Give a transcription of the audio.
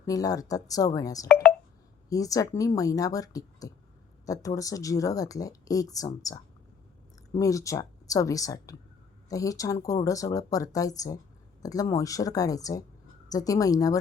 चटणीला अर्थात चव येण्यासाठी. ही चटणी महिनाभर टिकते. त्यात थोडंसं जिरं घातलं आहे, 1 चमचा, मिरच्या चवीसाठी. तर हे छान कोरडं सगळं परतायचं आहे, त्यातलं मॉइश्चर काढायचं आहे. जर ती महिनाभर.